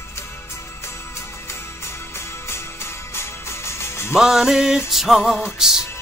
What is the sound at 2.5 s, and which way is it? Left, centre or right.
Music, left.